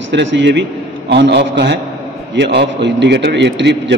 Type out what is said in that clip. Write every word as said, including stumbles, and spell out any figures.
इस तरह से ये भी ऑन ऑफ का है, ये ऑफ इंडिकेटर, ये ट्रिप जब।